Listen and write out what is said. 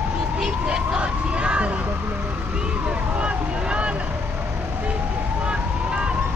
Justiție socială! Justiție socială! Justiție socială!